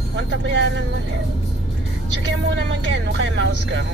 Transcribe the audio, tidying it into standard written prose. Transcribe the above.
Antabayanan mu ne. Tsuke mu naman ken, nung kaya maus ka.